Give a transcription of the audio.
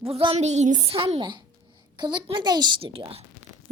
Bu zombi insan mı? Kılık mı değiştiriyor?